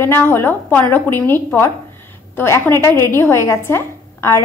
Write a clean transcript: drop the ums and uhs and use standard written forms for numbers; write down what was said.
নেওয়া হলো 15-20 মিনিট পর। তো এখন এটা রেডি হয়ে গেছে। আর